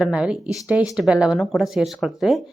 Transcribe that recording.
ನಾವಿಲ್ಲಿ ಇಷ್ಟೇ ಇಷ್ಟು ಬೆಲ್ಲವನ್ನು ಕೂಡ ಸೇರಿಸ್ಕೊಳ್ತೀವಿ.